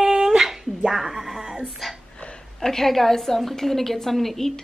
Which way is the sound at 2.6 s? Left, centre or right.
Centre.